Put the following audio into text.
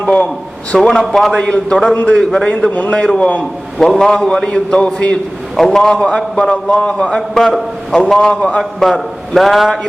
காண்போம். சுவன பாதையில் தொடர்ந்து விரைந்து முன்னேறுவோம். வல்லாஹு வலியு தௌஃபீக். அல்லாஹு அக்பர், அல்லாஹு அக்பர், அல்லாஹு அக்பர். லா.